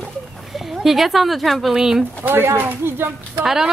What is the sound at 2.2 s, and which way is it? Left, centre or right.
Speech, right.